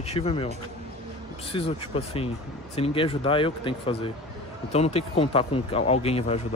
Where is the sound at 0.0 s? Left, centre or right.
Centre.